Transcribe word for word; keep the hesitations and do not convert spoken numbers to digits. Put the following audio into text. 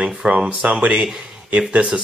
From somebody if this is.